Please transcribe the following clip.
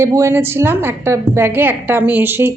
লেবু এনেছিলাম একটা ব্যাগে, একটা আমি এসেই।